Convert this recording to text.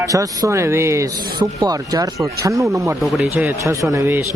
620 super 496 number ટુકડી છે, 620.